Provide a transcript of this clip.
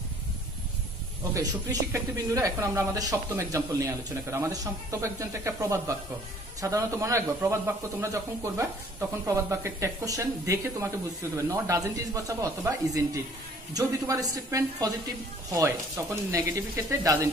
ওকে, সুপ্রিয় শিক্ষার্থী বন্ধুরা, এখন আমরা আমাদের সপ্তম এক্সাম্পল নিয়ে আলোচনা করি। আমাদের সপ্তম এক্সাম্পল একটা প্রবাদ বাক্য। সাধারণত মনে রাখবা, প্রবাদ বাক্য তোমরা যখন করবা তখন প্রবাদ বাক্যের ট্যাগ কোশ্চেন দেখে তোমাকে বুঝতে হবে, no doesn't it বসাবো অথবা ইজন্ট it. যদি তোমার স্টেটমেন্ট পজিটিভ হয় তখন নেগেটিভের ক্ষেত্রে ডাজন্ট।